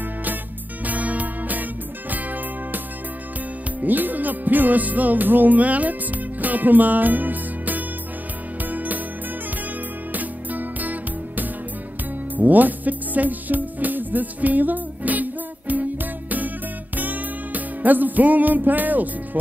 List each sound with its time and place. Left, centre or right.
0.8 s music: right
3.8 s music: right
10.1 s music: right